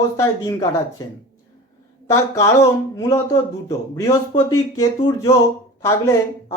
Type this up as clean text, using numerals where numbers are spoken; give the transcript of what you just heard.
অবস্থায় দিন কাটাচ্ছেন। তার কারণ মূলত দুটো। বৃহস্পতি কেতুর যোগ থাকলে।